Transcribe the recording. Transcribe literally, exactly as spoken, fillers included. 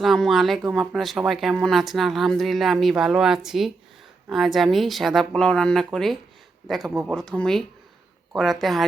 আসসালামু আলাইকুম, আপনারা সবাই কেমন আছেন? আলহামদুলিল্লাহ আমি ভালো আছি। আজ আমি সাদা পোলাও রান্না করে দেখাবো। প্রথমেই কড়াতে।